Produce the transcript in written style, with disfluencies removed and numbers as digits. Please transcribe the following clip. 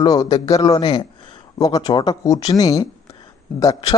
దగ్గరలోనే ఒక చోట కూర్చుని దక్ష.